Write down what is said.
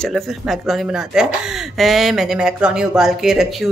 चलो फिर मैक्रोनी बनाते हैं। मैंने मैक्रोनी उबाल के रखी।